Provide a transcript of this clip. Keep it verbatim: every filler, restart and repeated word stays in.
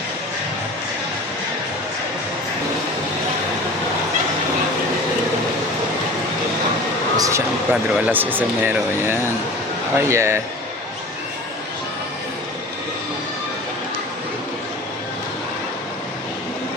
Christian Cuadro Alas Casimero, yan. Oh yeah.